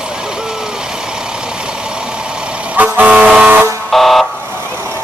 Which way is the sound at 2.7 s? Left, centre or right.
Centre.